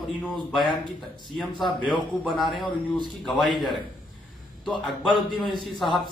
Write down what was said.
और इन्होंने उस बयान की सीएम साहब बेवकूफ बना रहे हैं और इन्हें उसकी गवाही दे रहे हैं। तो अकबरुद्दीन ओवैसी साहब।